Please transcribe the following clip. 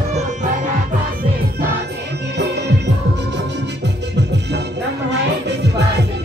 बरअबासिन ता ख़ेख़ेल नू। नम्है विश्वास।